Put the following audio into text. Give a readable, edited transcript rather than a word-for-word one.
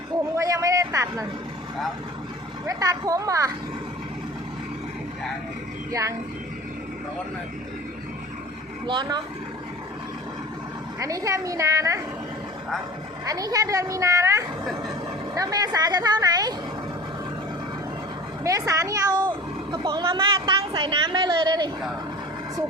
ผมก็ยังไม่ได้ตัดนะ ครับ ไม่ตัดผมเหรอ ยัง ยัง ร้อนนะ ร้อนเนาะ อันนี้แค่มีนานะ ฮะ อันนี้แค่เดือนมีนานะ แล้วเมษาจะเท่าไหน เมษานี่เอากระป๋องมาม่าตั้งใส่น้ำได้เลยเลยนี่ ครับ สุก